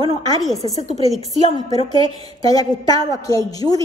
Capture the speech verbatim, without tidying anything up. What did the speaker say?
Bueno, Aries, esa es tu predicción. Espero que te haya gustado. Aquí hay Judy.